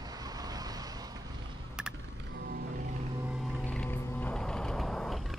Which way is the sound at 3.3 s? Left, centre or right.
Centre.